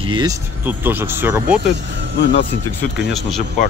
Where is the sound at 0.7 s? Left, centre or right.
Centre.